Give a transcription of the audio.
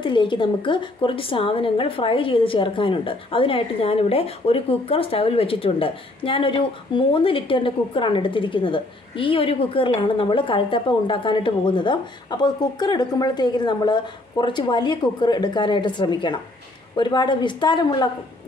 ഇതിലേക്ക് നമുക്ക് കുറച്ച് സാധനങ്ങൾ ഫ്രൈ ചെയ്ത് ചേർക്കാനുണ്ട്. അതിനായിട്ട് ഞാനിവിടെ ഒരു കുക്കർ സ്റ്റൗവിൽ വെച്ചിട്ടുണ്ട്. ഞാനൊരു 3 ലിറ്ററിന്റെ കുക്കറാണ് എടുത്തിരിക്കുന്നത്. ഈ ഒരു കുക്കറിലാണ് നമ്മൾ കൽത്തപ്പം ഉണ്ടാക്കാനായിട്ട് പോകുന്നത്. അപ്പോൾ കുക്കർ എടുക്കുമ്പോഴത്തേക്കിന് നമ്മൾ കുറച്ച് വലിയ കുക്കർ എടുക്കാനായിട്ട് ശ്രമിക്കണം. ഒരുപാട് വിസ്താരമുള്ള